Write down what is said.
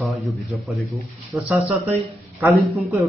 यो भित्र परेको र साथसाथै कालिम्पोङको।